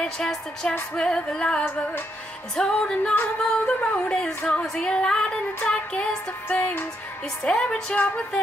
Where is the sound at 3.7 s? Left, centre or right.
Left.